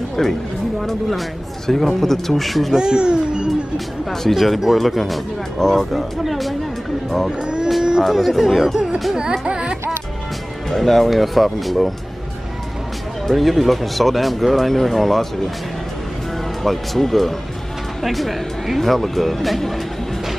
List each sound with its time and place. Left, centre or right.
0.2 s speech: centre
2.7 s a child's voice: right
4.1 s speech: centre
7.2 s a child's voice: centre
8.0 s a child's voice: centre
9.1 s music: centre
10.7 s speech: centre
13.3 s speech: centre
16.6 s speech: centre